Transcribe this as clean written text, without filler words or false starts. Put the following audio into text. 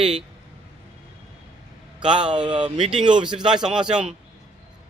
Meeting విస్తృత సమావేశం.